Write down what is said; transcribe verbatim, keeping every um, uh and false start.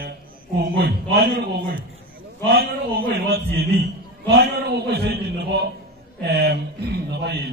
Kongoi, kanyone kongoi. Kanyone kongoi nebo tienik. Kanyone kongoi zaidi nebo nebo.